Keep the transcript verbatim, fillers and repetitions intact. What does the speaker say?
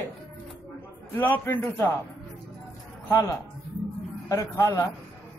लो पिंटू साहब, खा ला, अरे खा ला।